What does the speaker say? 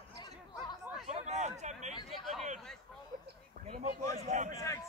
Get him up those legs.